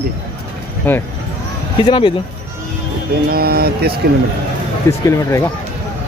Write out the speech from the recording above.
होय, किती लांब आहे इथून? इथून 30 किलोमीटर. 30 किलोमीटर आहे का?